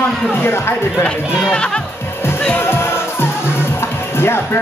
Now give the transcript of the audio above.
Because you get a height advantage, you know? Yeah, fair.